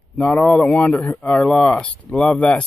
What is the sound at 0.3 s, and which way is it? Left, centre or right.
Speech, centre.